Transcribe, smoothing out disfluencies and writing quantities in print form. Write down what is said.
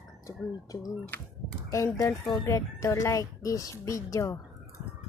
And don't forget to like this video.